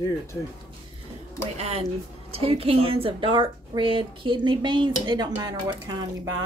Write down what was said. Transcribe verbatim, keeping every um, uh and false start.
Here too. We add two cans of dark red kidney beans. It don't matter what kind you buy.